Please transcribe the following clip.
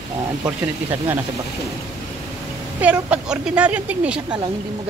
Unfortunately, sabi nga, nasa bakasyon eh. Pero pag ordinaryong technician ka lang, hindi mo